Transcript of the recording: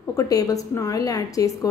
ఒక table spoon oil add చేసుకో.